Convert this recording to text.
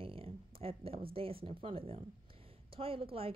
Man that was dancing in front of them. Toya looked like